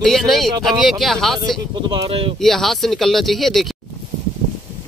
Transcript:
ये नहीं, अब ये क्या हाथ से खुद रहे हो, ये हाथ से निकलना चाहिए। देखिए।